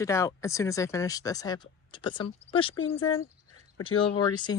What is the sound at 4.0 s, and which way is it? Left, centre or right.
Speech, centre.